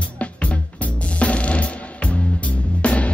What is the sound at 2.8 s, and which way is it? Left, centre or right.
Music, left.